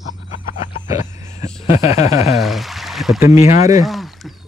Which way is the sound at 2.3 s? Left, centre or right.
Centre.